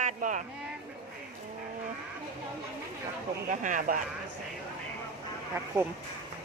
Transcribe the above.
าทบ่ โอ้ ผักขมก็5 บาท ผักขม